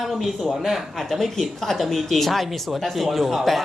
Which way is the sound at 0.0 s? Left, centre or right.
Centre.